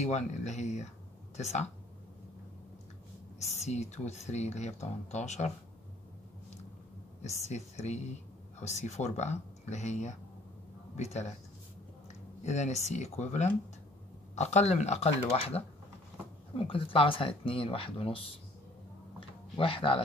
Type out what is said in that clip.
1 اللي هي 9، ال C 2 3 اللي هي ب18، ال C 3 أو ال C 4 بقى اللي هي ب3. إذا ال C equivalent أقل من أقل واحدة، ممكن تطلع مثلا 2، 1.5، 1 على.